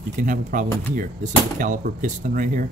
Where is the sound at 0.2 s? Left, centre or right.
Right.